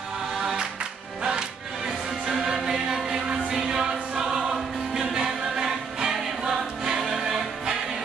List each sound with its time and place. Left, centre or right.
0.3 s music: centre
1.9 s music: centre
5.1 s choir: centre